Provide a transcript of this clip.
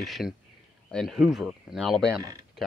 In Hoover, in Alabama. Okay.